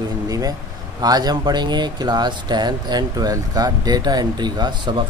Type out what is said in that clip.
हिंदी में। आज हम पढ़ेंगे class 10th and 12th का डेटा एंट्री का सबक।